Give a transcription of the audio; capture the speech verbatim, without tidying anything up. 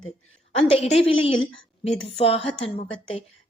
அந்த இடைவெளியில் மெதுவாக தன் முகத்தை.